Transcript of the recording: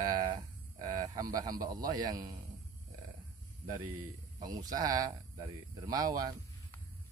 Hamba-hamba Allah yang dari pengusaha, dari dermawan.